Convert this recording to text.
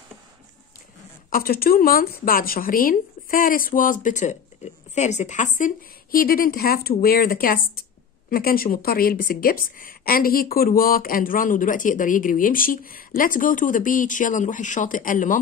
After 2 months، بعد شهرين، فارس was better، فارس اتحسن. He didn't have to wear the cast، ما كانش مضطر يلبس الجبس، and he could walk and run، ودلوقتي يقدر يجري ويمشي. Let's go to the beach، يلا نروح الشاطئ، قال لمامته.